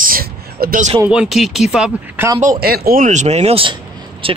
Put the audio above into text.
It does come with one key, key fob combo, and owner's manuals. Check